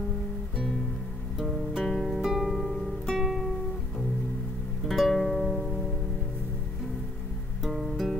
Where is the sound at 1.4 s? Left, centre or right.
Centre.